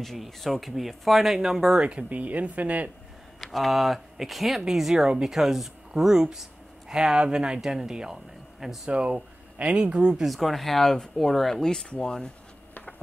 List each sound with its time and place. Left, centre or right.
0.0 s speech: centre
1.9 s speech: right
3.3 s speech: centre
8.9 s speech: right
10.2 s speech: centre